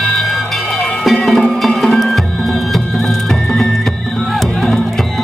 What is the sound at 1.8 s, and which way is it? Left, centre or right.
Music, centre.